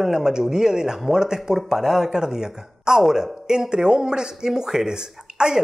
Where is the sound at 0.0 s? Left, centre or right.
Centre.